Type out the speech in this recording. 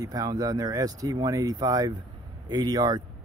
Pounds on there, ST185 ADR.